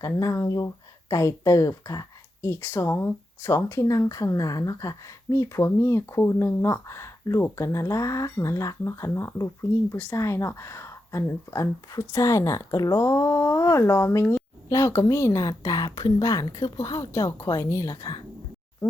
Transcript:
ก็นั่งอยู่ไกลเติบค่ะ อีกสองที่นั่งข้างหน้าเนาะค่ะ มีผัวเมียคู่หนึ่งเนาะ ลูกก็น่ารักน่ารักเนาะค่ะเนาะ ลูกผู้หญิงผู้ชายเนาะ อันผู้ชายน่ะก็หล่อหล่อ แม่หญิงลาวก็มีหน้าตาพื้นบ้านคือผู้เฮาเจ้าข้อยนี่ล่ะค่ะ